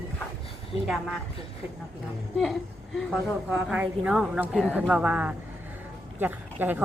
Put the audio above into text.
มีดราม่าเกิดขึ้นเนาะพี่น้อง ขอโทษขออภัยพี่น้องน้องพิมพ์เพิ่นว่าอยากให้